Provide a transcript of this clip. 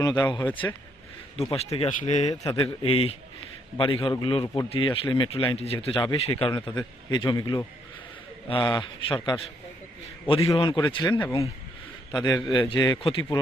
দেওয়া হয়েছে। দুপাশ থেকে আসলে তাদের এই বাড়িঘরগুলোর উপর দিয়ে আসলে মেট্রো লাইনটি যেহেতু যাবে, সেই কারণে তাদের এই জমিগুলো সরকার অধিগ্রহণ করেছিলেন এবং তাদের যে ক্ষতিপূরণ।